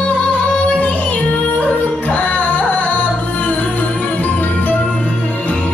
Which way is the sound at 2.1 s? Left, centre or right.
Left.